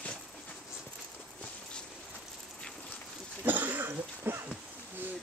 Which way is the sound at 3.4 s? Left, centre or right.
Right.